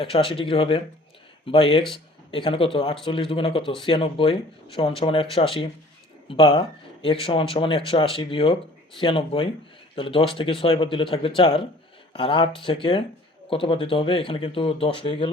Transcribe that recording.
180 degree হবে। বা x এখানে কত? 48 দুগুণা কত? 96 সমান সমান 180, বা এক্স সমান সমান 180 বিয়োগ 96। তাহলে 10 থেকে 6 বাদ দিলে থাকবে 4, আর 8 থেকে কত বাদ দিতে হবে? এখানে কিন্তু 10 হয়ে গেল।